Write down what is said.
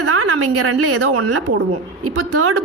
தான் நம்ம இங்கே ரெண்டில் ஏதோ ஒன்றில் போடுவோம். இப்போ தேர்டு.